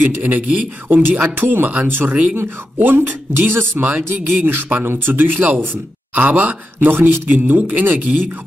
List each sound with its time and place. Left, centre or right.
0.0 s speech: right